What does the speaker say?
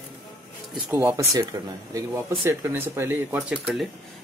इसको वापस सेट करना है, लेकिन वापस सेट करने से पहले एक बार चेक कर ले।